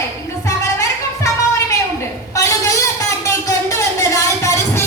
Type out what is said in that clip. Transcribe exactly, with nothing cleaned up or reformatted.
இங்கு சகலவருக்கும் சம உரிமை உண்டு. பழுதுள்ள பாட்டை கொண்டு வந்ததால் பரிசில்.